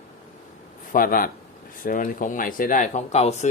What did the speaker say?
ฟารัดส่วนของใหม่ใช้ได้ของเก่าเสื่อม